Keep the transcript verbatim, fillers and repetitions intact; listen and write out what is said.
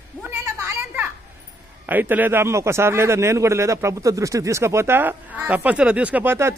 మూడు నెలల బాలెంత? అయితే లేదా అమ్మ, ఒకసారి లేదా నేను కూడా లేదా ప్రభుత్వ దృష్టికి తీసుకుపోతా, తప్పనిసరిగా తీసుకుపోతా.